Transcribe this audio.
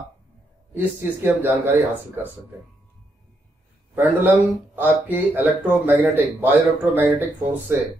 इस चीज की हम जानकारी हासिल कर सकते हैं। पेंडुलम आपकी electromagnetic, bioelectromagnetic force से